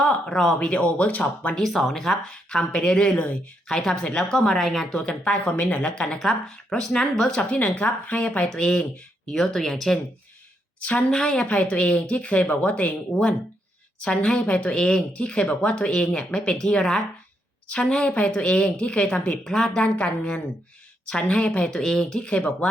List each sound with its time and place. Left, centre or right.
0.0 s speech: centre
0.7 s speech: left
1.6 s speech: centre
5.0 s speech: centre
7.5 s speech: left; by 10.0 s centre
10.8 s speech: left
11.2 s speech: centre
11.4 s speech: left
14.7 s speech: centre
19.8 s speech: centre
21.8 s speech: centre